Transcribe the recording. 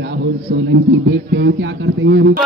राहुल सोलंकी देखते हैं क्या करते हैं अभी।